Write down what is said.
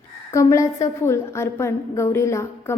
कमळाचं फूल अर्पण गौरीला.